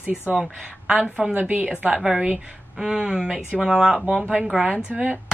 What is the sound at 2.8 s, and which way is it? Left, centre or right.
Speech, centre.